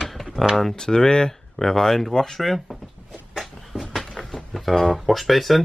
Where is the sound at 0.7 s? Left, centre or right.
Centre.